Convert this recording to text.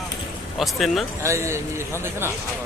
অস্থির না? না।